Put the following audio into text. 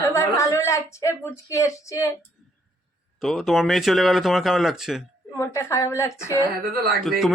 আমার ভালো লাগছে, পুচকি এসছে। তো তোমার মেয়ে চলে গেল, তোমার কেমন লাগছে? মনটা খারাপ লাগছে। হ্যাঁ, তো লাগবেই। তো তুমি।